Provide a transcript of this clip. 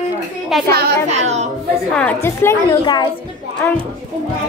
Yeah, guys. Just let you know, guys.